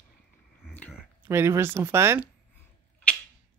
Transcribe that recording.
Okay. Ready for some fun?